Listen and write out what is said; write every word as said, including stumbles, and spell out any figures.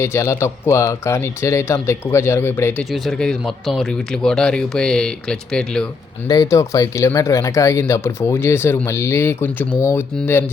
చాలా తక్కువ, కానీ ఇటు సైడ్ అయితే అంత ఎక్కువగా జరగవు. ఇప్పుడైతే చూసారు కదా, ఇది మొత్తం రివిట్లు కూడా అరిగిపోయాయి, క్లచ్ ప్లేట్లు. బండి అయితే ఒక ఫైవ్ కిలోమీటర్ వెనక ఆగింది. అప్పుడు ఫోన్ చేశారు, మళ్ళీ కొంచెం మూవ్ అవుతుంది అని.